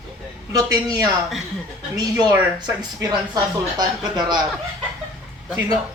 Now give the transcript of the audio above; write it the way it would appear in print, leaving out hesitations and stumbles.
Lotenia, Mayor sa Esperanza, Sultan Kudarat. Sino?